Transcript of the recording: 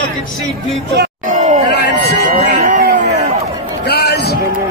Fucking see people. And I am so proud of you, guys.